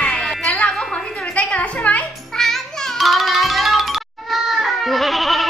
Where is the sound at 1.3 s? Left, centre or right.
Centre.